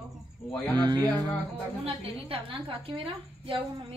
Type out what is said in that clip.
O allá en la silla, va a sentarse O una telita blanca. Aquí mira, ya uno.